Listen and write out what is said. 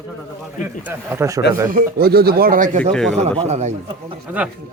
2800 টাকায় ওই যে বড় রাখতে বিক্রি হয়ে গেল দর্শক। নাই।